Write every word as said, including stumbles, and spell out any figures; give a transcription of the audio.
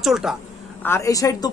আঁচলটা, আর এই সাইড।